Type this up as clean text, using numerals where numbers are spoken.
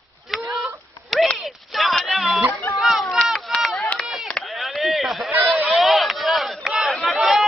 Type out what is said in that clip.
2, 3, start! Go, go, go, Luis!